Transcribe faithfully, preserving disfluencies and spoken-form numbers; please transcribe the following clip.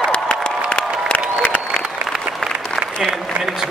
And, and it's